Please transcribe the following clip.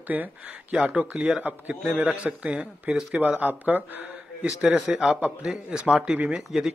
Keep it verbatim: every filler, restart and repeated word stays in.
हैं कि auto clear आप कितने में रख सकते हैं। फिर इसके बाद आपका इस तरह से आप अपने स्मार्ट टीवी में यदि।